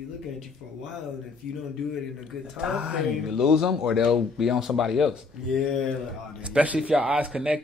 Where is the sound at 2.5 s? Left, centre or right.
Right.